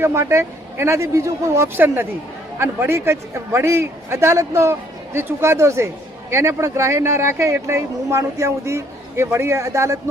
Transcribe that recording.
માટે એનાથી બીજું કોઈ ઓપ્શન નથી. અને વડી અદાલતનો જે ચુકાદો છે એને પણ ગ્રાહ્ય ના રાખે, એટલે હું માનું ત્યાં સુધી એ વડી અદાલતનું.